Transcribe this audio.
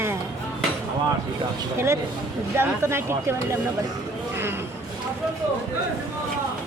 ছেলে যন্ত্রণায় টিকতে পারলাম না বাড়ি।